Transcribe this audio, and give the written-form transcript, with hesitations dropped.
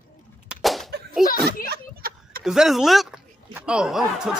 Is that his lip? Oh, that was a touch.